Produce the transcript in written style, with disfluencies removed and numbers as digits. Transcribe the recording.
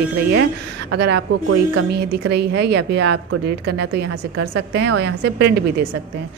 दिख रही है। अगर आपको कोई कमी दिख रही है या फिर आपको डिलीट करना है तो यहाँ से कर सकते हैं और यहाँ से प्रिंट भी दे सकते हैं।